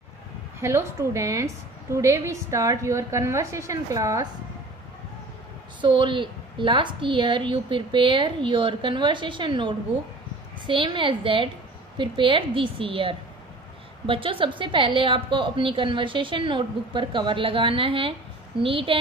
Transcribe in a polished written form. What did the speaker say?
Hello students, today we start your conversation class. So last year you prepare your conversation notebook, same as that prepare this year. बच्चों, सबसे पहले आपको अपनी conversation notebook पर cover लगाना है, NEET.